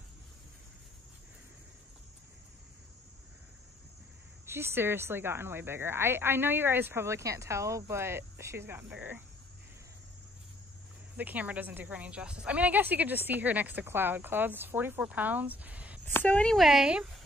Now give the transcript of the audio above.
She's seriously gotten way bigger. I know you guys probably can't tell, but she's gotten bigger. The camera doesn't do her any justice. I mean, I guess you could just see her next to Cloud. Cloud's 44 pounds. So anyway,